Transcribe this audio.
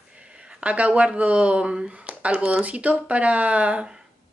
Acá guardo algodoncitos para